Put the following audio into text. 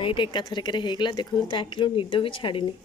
Night ଏକାଥରକରେ ହେଇଗଲା। ଦେଖନ୍ତୁ, ତା ଆଖିରୁ ନିଦ ବି ଛାଡ଼ିନି।